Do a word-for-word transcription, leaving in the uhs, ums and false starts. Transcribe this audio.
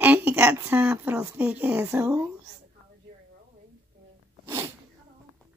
I ain't got time for those fake ass hoes.